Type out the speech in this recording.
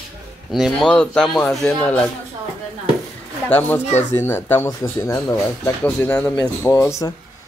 Ni modo, estamos haciendo la... Estamos cocinando, ¿va? Está cocinando mi esposa.